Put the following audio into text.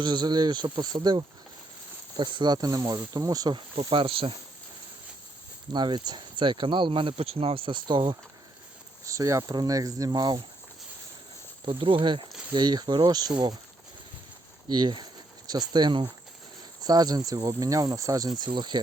Дуже жалію, що посадив, так сказати не можу. Тому що, по-перше, навіть цей канал у мене починався з того, що я про них знімав. По-друге, я їх вирощував і частину саджанців обміняв на саджанці лохи.